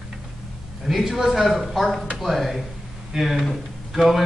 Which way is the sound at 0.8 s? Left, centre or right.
Centre.